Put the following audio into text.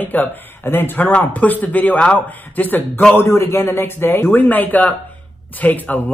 Makeup and then turn around, push the video out just to go do it again the next day. Doing makeup takes a